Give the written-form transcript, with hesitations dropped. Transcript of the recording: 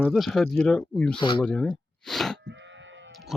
Her yere uyum sağlar yani.